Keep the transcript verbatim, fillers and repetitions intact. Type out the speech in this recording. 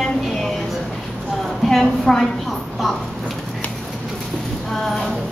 Is uh, pan-fried pork bun. Uh,